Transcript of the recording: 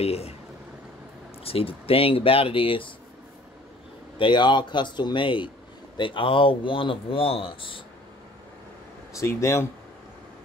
Yeah. See, the thing about it is, they all custom made. They all one of ones. See them?